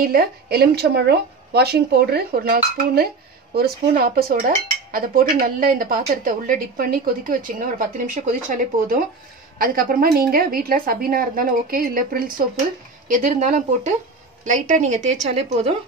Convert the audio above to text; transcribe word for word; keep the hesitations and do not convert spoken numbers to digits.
இல்லை எலுமிச்சம்பழம், washing powder ஒரு நாலு ஸ்பூனு, ஒரு ஸ்பூன் ஆப்ப சோடா, அதை போட்டு நல்லா இந்த பாத்திரத்தை உள்ளே டிப் பண்ணி கொதிக்க வச்சிங்கன்னா ஒரு பத்து நிமிஷம் கொதிச்சாலே போதும். அதுக்கப்புறமா நீங்கள் வீட்டில் சபீனா இருந்தாலும் ஓகே, இல்லை ப்ரில் சோப்பு எது இருந்தாலும் போட்டு லைட்டாக நீங்கள் தேய்ச்சாலே போதும்.